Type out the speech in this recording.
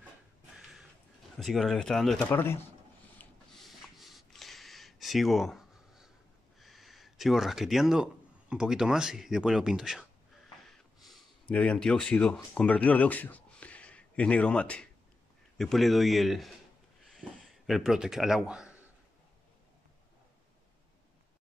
Así que ahora le está dando esta parte. Sigo rasqueteando un poquito más y después lo pinto ya. Le doy antióxido, convertidor de óxido. Es negro mate. Después le doy el Protec al agua.